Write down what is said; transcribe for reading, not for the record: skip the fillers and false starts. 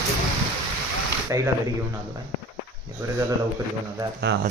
ताईला घरी घेऊन आलो आहे. बरं झालं लवकर घेऊन आलो आता.